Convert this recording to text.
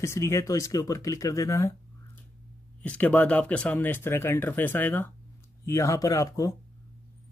है तो इसके ऊपर क्लिक कर देना है। इसके बाद आपके सामने इस तरह का इंटरफेस आएगा। यहाँ पर आपको